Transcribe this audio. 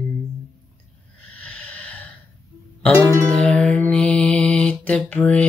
Underneath the bridge.